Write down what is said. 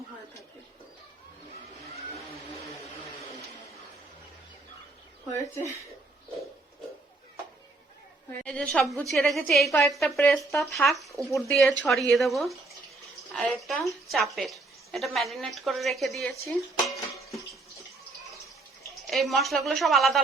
হয়ে থাকে। হয়েছে। এই যে সব গুছিয়ে রেখেছি, এই কয়েকটা প্রেস্তা থাক, উপর দিয়ে ছড়িয়ে দেবো। আর একটা চাপের, এটা ম্যারিনেট করে রেখে দিয়েছি। এই মশলাগুলো সব আলাদা।